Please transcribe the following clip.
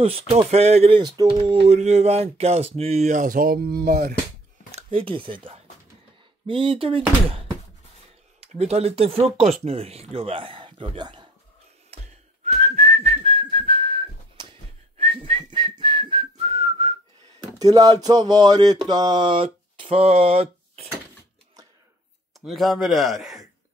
Lust och fägring stor, nu vankas nya sommar. Hej Kissita. Mito, mito. Vi tar lite frukost nu, gubben. Till allt som varit dött, fött. Nu kan vi det här.